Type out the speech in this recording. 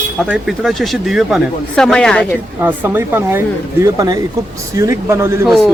आता हे पितळाचे असे दिवे पण आहेत. समया आहेत. समई पण आहे, दिवे पण आहे. ही खूप युनिक बनवलेली वस्तू.